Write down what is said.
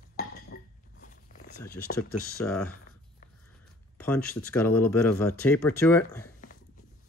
So I just took this punch that's got a little bit of a taper to it.